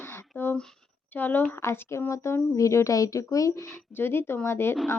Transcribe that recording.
তো চলো আজকের মতন ভিডিওটা এইটুকুই। যদি তোমাদের।